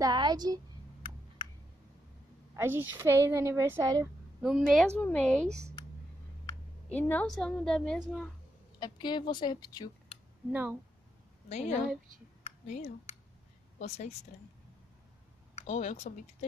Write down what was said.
Idade. A gente fez aniversário no mesmo mês e não somos da mesma. É porque você repetiu. Não. Eu não Nem eu. repeti. Nem eu. Você é estranho. Ou eu que sou muito inteligente.